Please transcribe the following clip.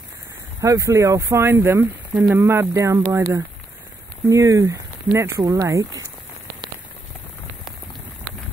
Hopefully I'll find them in the mud down by the new natural lake.